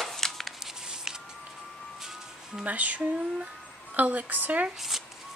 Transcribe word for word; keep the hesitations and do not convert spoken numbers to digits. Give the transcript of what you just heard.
Mushroom Elixir.